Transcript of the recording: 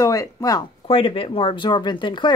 So it, well, quite a bit more absorbent than